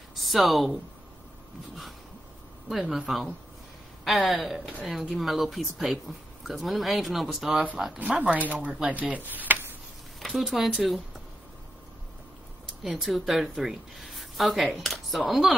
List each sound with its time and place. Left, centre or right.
0.1 s speech: centre
3.1 s speech: centre
8.0 s speech: centre
10.2 s speech: centre
12.8 s speech: centre